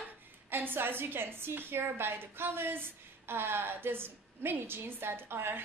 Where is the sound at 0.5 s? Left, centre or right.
Right.